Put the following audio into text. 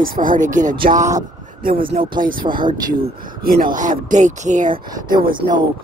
For her to get a job. There was no place for her to, you know, have daycare. There was no